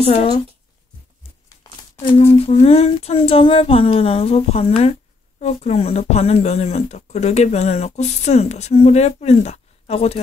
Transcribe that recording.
설명서는 천점을 반으로 나눠서 반을 그릇 만들어 반은 면을 만든다. 그릇에 면을 넣고 쓰는다. 생물을 뿌린다. 라고 되어.